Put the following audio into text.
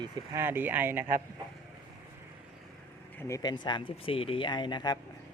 45 DI นะครับ คันนี้เป็น 34 DI นะครับ